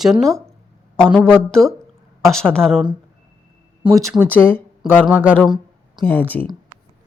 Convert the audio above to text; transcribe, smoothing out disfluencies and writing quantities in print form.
জন্য অনবদ্য, অসাধারণ মুচমুচে গরমাগরম পেঁয়াজি।